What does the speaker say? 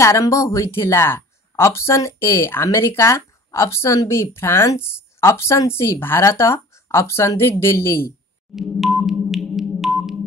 ଆରମ୍ଭ ହୋଇଥିଲା? Option A America, option B France, option C Bharat, option D Delhi.